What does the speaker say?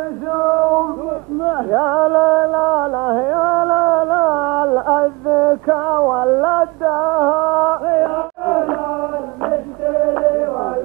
يا لا لا لا يا لا لا الذكا ولا الدهاء.